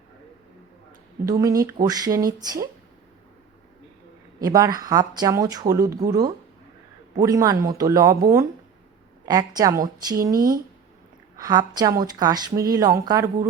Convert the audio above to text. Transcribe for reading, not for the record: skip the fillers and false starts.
2 minute কষিয়ে নিচ্ছি। এবার হাফ চামচ হলুদ গুঁড়ো, পরিমাণ মতো লবণ, 1 চামচ চিনি, হাফ চামচ কাশ্মীরি লঙ্কার গুঁড়ো।